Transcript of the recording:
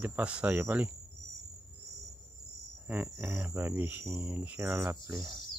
De passar aí, pra ali. É, bichinha, deixa ela lá, play.